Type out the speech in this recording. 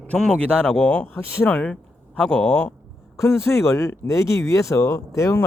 종목이다라고 확신을 하고 큰 수익을 내기 위해서 대응을.